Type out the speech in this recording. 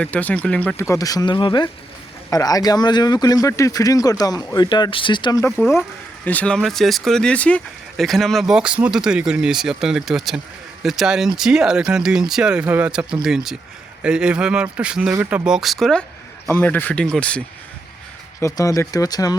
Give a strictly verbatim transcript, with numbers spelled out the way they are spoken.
দেখতে পাচ্ছেন কুলিং প্যাডটি কত সুন্দরভাবে। আর আগে আমরা যেভাবে কুলিং প্যাডটি ফিটিং করতাম ওইটার সিস্টেমটা পুরো ইনশাল্লাহ আমরা চেঞ্জ করে দিয়েছি। এখানে আমরা বক্স মতো তৈরি করে নিয়েছি, আপনারা দেখতে পাচ্ছেন যে চার ইঞ্চি আর এখানে দুই ইঞ্চি আর এইভাবে আছে আপনার দুই ইঞ্চি। এই এইভাবে আমরা একটা সুন্দর করে একটা বক্স করে আমরা এটা ফিটিং করছি। তো আপনারা দেখতে পাচ্ছেন আমরা।